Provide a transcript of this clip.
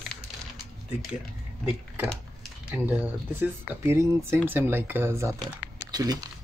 Dikra. And this is appearing same like za'atar actually.